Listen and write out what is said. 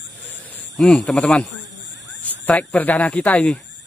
Teman-teman, strike perdana kita ini.